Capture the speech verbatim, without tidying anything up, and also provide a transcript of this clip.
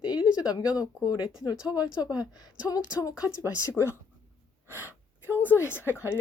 일, 이 주 남겨놓고 레티놀 처발처발 처묵처묵 하지 마시고요. 평소에 잘 관리.